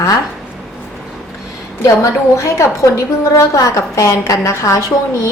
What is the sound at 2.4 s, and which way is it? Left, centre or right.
A woman's voice, left.